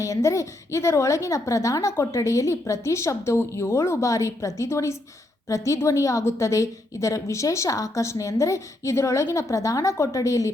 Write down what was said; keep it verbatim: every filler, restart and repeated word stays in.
ಎಂದರೆ ಇದರೊಳಗಿನ ಪ್ರಧಾನ ಕೊಠಡಿಯಲ್ಲಿ ಪ್ರತಿ ಶಬ್ದವು ಏಳು ಬಾರಿ ಪ್ರತಿಧ್ವನಿ ಪ್ರತಿಧ್ವನಿಯಾಗುತ್ತದೆ. ಇದರ ವಿಶೇಷ ಆಕರ್ಷಣೆ ಎಂದರೆ ಇದರೊಳಗಿನ ಪ್ರಧಾನ ಕೊಠಡಿಯಲ್ಲಿ.